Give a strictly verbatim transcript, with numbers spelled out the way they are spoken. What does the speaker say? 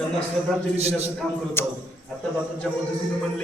त्यांना श्रद्धांजली देण्याचं काम करत आहोत. आता डॉक्टर ज्या पद्धतीने म्हणले.